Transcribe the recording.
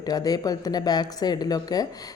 അതേപോലെ തന്നെ ബാക്ക് സൈഡിലൊക്കെ.